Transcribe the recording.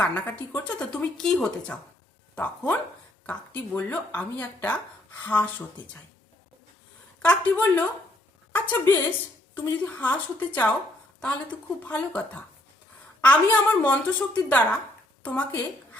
কান্নাকাটি করছো, তো তুমি কি হতে চাও? তখন কাকটি বলল, আমি একটা হাঁস হতে চাই। কাকটি বলল, আচ্ছা বেশ, তুমি যদি হাঁস হতে চাও তাহলে তো খুব ভালো কথা, আমি আমার মন্ত্রশক্তির দ্বারা তোমাকে